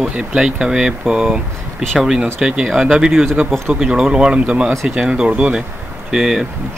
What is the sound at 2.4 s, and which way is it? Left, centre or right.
Speech, centre.